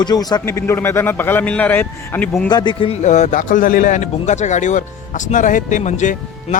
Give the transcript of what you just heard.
जे उसाटणे बिंदोड मैदानात बघायला मिळणार आहेत आणि भुंगा देखील दाखल झालेला आहे आणि भुंगाच्या गाडीवर असणार आहेत ते म्हणजे.